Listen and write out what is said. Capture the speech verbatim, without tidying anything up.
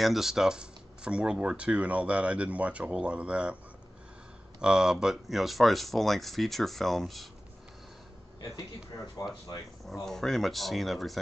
Stuff from World War Two and all that. I didn't watch a whole lot of that. Uh, but, you know, as far as full-length feature films, Yeah, I think you pretty much watched like all, I've pretty much seen all those. everything.